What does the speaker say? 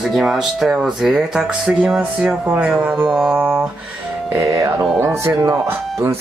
すぎましたよ。贅沢すぎますよ、これはもう。温泉の分